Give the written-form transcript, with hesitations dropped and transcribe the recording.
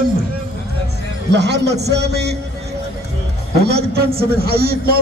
محمد سامي ومجد تونسي بنحييك.